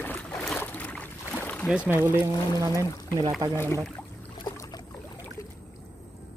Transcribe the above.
Guys, may huli yung ano namin, nilatag na lambat.